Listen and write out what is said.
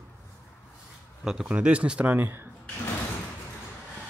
Prav tako na desni strani.